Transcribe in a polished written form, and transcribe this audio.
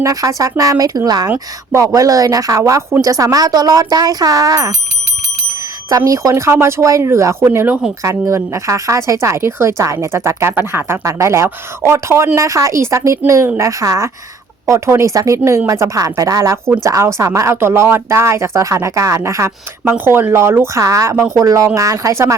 นะคะ ชักหน้าไม่ถึงหลังบอกไว้เลยนะคะ ว่าคุณจะสามารถเอาตัวรอดได้ค่ะ จะมีคนเข้ามาช่วยเหลือคุณในเรื่องของการเงินนะคะ ค่าใช้จ่ายที่เคยจ่ายเนี่ยจะจัดการปัญหาต่างๆ ได้แล้ว อดทนนะคะ อีกสักนิดนึงนะคะ อดทนอีกสักนิดนึงมันจะผ่านไปได้แล้ว คุณจะสามารถเอาตัวรอดได้จากสถานการณ์นะคะ บางคนรอลูกค้า บางคนรองานใครสมัคร